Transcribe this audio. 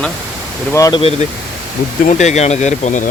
ഒരുപാട് പേര് ഇത് ബുദ്ധിമുട്ടിയൊക്കെയാണ് കയറി പോകുന്നത്.